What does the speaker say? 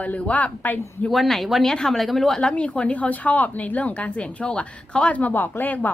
หรือว่าไปวันไหนวันนี้ทำอะไรก็ไม่รู้แล้วมีคนที่เขาชอบในเรื่องของการเสี่ยงโชคอ่ะเขาอาจจะมาบอกเลขบอก